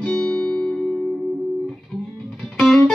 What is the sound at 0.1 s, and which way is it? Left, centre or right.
Music, centre.